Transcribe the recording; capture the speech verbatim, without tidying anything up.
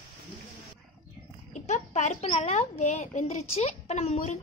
இப்போ பருப்பு நல்லா வே வெந்துருச்சு. இப்போ நம்ம முருங்கை.